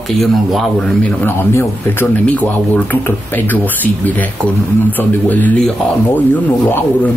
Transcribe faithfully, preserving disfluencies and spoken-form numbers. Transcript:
Che io non lo auguro nemmeno, no, al mio peggior nemico auguro tutto il peggio possibile, ecco, non so di quelli lì, oh no, io non lo auguro.